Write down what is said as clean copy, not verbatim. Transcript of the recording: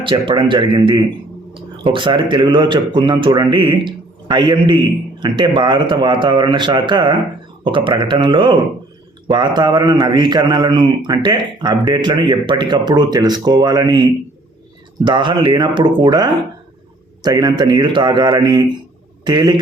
చెప్పడం జరిగింది. ఒకసారి తెలుగులో చెప్పుకుందాం చూడండి. ఐఎండి అంటే భారత వాతావరణ శాఖ ఒక ప్రకటనలో వాతావరణ నవీకరణలను అంటే అప్డేట్లను ఎప్పటికప్పుడు తెలుసుకోవాలని, దాహం లేనప్పుడు కూడా తగినంత నీరు తాగాలని, తేలిక.